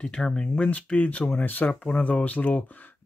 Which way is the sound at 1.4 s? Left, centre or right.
Left.